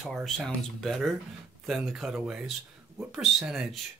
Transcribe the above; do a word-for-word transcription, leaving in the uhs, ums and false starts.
Guitar sounds better than the cutaways. What percentage?